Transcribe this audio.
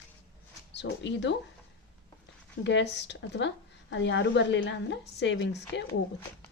So ಇದು guest ಅಥವಾ ಅದು ಯಾರೂ ಬರಲಿಲ್ಲ ಅಂದರೆ ಸೇವಿಂಗ್ಸ್ಗೆ ಹೋಗುತ್ತೆ.